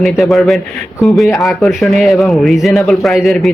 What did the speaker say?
নিতে পারবেন খুবই আকর্ষণীয় এবং রিজনেবল প্রাইসের।